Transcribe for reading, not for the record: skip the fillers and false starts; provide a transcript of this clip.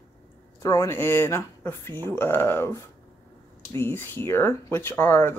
Throwing in a few of these here, which are